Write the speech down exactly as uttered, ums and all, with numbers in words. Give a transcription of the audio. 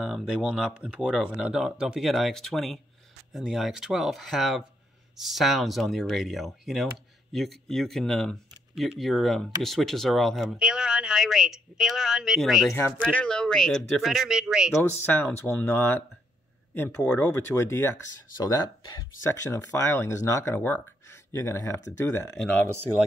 Um, they will not import over. Now, don't, don't forget I X twenty and the I X twelve have sounds on your radio. You know, you, you can, um, your, your, um, your switches are all having aileron high rate, aileron mid rate, you know, they have rudder low rate, they have different, rudder mid rate. Those sounds will not import over to a D X. So that section of filing is not gonna work. You're gonna have to do that. And obviously, like